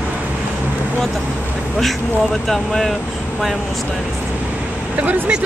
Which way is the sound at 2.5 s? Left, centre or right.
Centre.